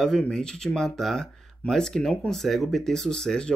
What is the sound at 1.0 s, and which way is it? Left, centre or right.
Speech, centre.